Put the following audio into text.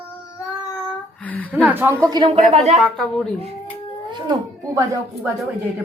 না, শঙ্খ কিরম করে বাজা? পাকা বুড়ি। শোনো, পু বাজাও, পু বাজাও, এই যে এটা।